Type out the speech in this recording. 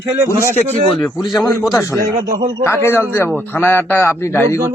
পুলিশকে কি বলবে? পুলিশ আমাদের কথা শোনে না। কাকে জানতে যাবো? থানায় একটা আপনি ডায়েরি।